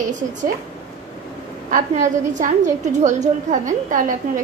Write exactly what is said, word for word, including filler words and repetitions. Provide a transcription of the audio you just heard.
এসেছে। আপনারা যদি চান যে একটু ঝোল ঝোল খাবেন, তাহলে আপনারা।